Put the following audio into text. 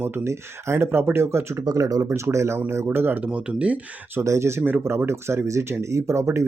అవుతుంది. And property యొక్క చుట్టుపక్కల డెవలప్మెంట్స్ కూడా ఎలా ఉన్నాయో కూడా అర్థమవుతుంది. సో దయచేసి మీరు ప్రాపర్టీ ఒకసారి విజిట్ చేయండి. ఈ ప్రాపర్టీ.